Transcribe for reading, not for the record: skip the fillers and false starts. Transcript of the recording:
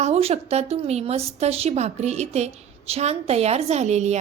पाहू शकता तुम्ही, मस्त अशी भाकरी इथे छान तयार झालेली.